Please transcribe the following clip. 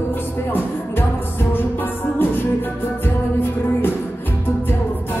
Успел, да, но все же послушай, тут дело не в крыльях, тут дело в